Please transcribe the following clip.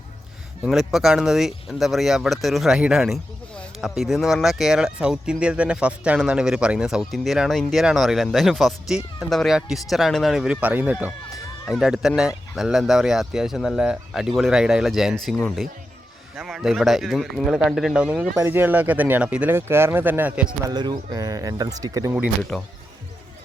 നിങ്ങളിപ്പോൾ കാണുന്നത് എന്താ പറയുക, ഇവിടുത്തെ ഒരു റൈഡാണ്. അപ്പോൾ ഇതെന്ന് പറഞ്ഞാൽ കേരള സൗത്ത് ഇന്ത്യയിൽ തന്നെ ഫസ്റ്റ് ആണെന്നാണ് ഇവർ പറയുന്നത്. സൗത്ത് ഇന്ത്യയിലാണോ ഇന്ത്യയിലാണോ അറിയില്ല, എന്തായാലും ഫസ്റ്റ് എന്താ പറയുക ട്വിസ്റ്ററാണെന്നാണ് ഇവർ പറയുന്നത് കേട്ടോ. അതിന്റെ അടുത്ത് തന്നെ നല്ല എന്താ പറയുക അത്യാവശ്യം നല്ല അടിപൊളി റൈഡായുള്ള ജയൻ സിംഗും ഉണ്ട്. ദാ ഇവിടെ ഇതും നിങ്ങൾ കണ്ടിട്ടുണ്ടാവും, നിങ്ങൾക്ക് പരിചയമുള്ളതൊക്കെ തന്നെയാണ്. അപ്പോൾ ഇതിലൊക്കെ കയറണത് തന്നെ അത്യാവശ്യം നല്ലൊരു എൻട്രൻസ് ടിക്കറ്റും കൂടി ഉണ്ട് കേട്ടോ.